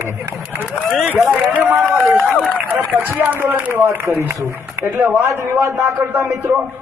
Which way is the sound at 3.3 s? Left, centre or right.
Right.